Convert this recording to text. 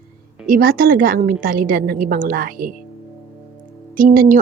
Iba talaga ang mentalidad ng ibang lahi. Tingnan niyo.